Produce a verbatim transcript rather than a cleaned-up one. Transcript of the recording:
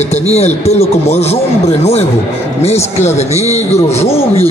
Tenía el pelo como herrumbre nuevo, mezcla de negro, rubio.